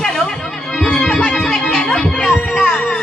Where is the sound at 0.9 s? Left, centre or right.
Left.